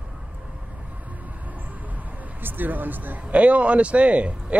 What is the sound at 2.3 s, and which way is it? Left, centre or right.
Speech, right.